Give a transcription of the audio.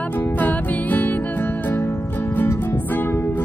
Papa Biene.